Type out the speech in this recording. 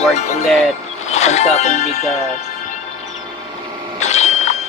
Ulit. Isang sakong bigas.